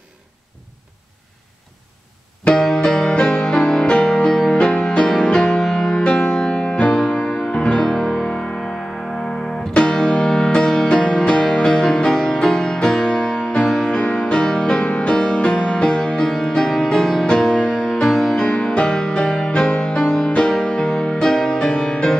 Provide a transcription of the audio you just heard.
(no speech)